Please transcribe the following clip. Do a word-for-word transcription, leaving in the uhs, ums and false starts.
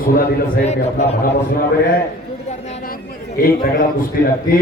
सुद्धा दिलं साहेब, मी आपला मनापासून आभारी आहे. एक तगडा कुस्ती लागते.